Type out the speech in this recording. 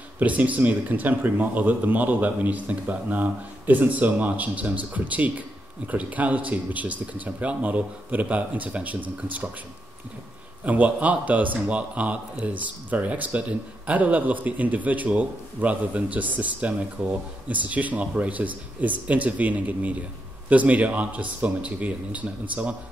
But it seems to me the contemporary model, or the model that we need to think about now, isn't so much in terms of critique and criticality, which is the contemporary art model, but about interventions and construction. Okay? And what art does and what art is very expert in, at a level of the individual rather than just systemic or institutional operators, is intervening in media. Those media aren't just film and TV and the internet and so on.